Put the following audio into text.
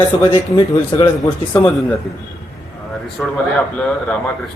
सोबत एक मीट होईल, सगळ्या गोष्टी समजून जातील. रिसोडमध्ये आपलं रामाकृष्ण.